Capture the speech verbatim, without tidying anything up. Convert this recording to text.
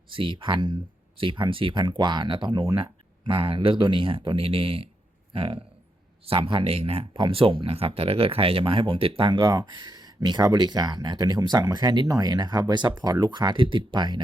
สี่พัน สี่พัน สี่พัน กว่านะตอนนู้นนะมาเลือกตัวนี้ฮะตัวนี้นี่ สามพันเองนะพร้อมส่งนะครับ แต่ถ้าเกิดใครจะมาให้ผมติดตั้งก็ มีค่าบริการนะตัวนี้ผมสั่งมาแค่นิดหน่อยนะครับ ไว้ support ลูกค้าที่ติดไปนะ